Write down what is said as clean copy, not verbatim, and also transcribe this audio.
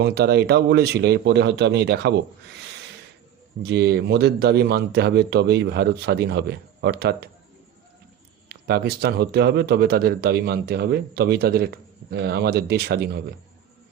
এবং তারা এটাও বলেছিল, এরপরে হয়তো আমি দেখাবো, যে মোদের দাবি মানতে হবে তবেই ভারত স্বাধীন হবে, অর্থাৎ পাকিস্তান হতে হবে তবে তাদের দাবি মানতে হবে, তবেই তাদের আমাদের দেশ স্বাধীন হবে।